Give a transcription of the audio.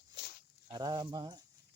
Para.